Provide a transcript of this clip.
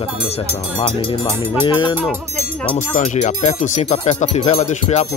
Aqui no meu sertão. Mais menino, mais menino. Vamos tanger. Aperta o cinto, aperta a fivela, deixa o fiapo.